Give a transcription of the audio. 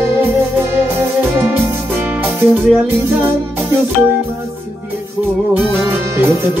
Que en realidad yo soy más viejo, pero te